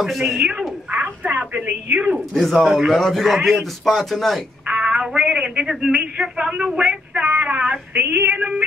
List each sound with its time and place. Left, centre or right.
0.1 s a man's voice: centre
0.4 s speech: centre
0.9 s speech: right
2.1 s a man's voice: centre
4.6 s speech: centre
6.6 s a sound: centre